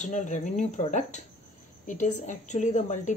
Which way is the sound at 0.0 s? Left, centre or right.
Left.